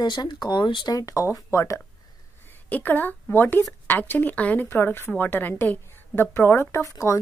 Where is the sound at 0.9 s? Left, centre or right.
Left.